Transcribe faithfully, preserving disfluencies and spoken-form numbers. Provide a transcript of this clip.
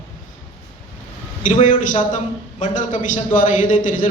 ఇరవై ఏడు శాతం మండల్ కమిషన్ ద్వారా ఏదైతే రిజర్వ్.